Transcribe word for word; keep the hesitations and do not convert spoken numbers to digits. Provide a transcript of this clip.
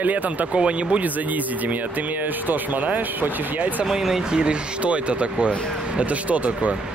Летом такого не будет, задисите меня. Ты меня что, шмонаешь? Хочешь яйца мои найти или что это такое? Это что такое?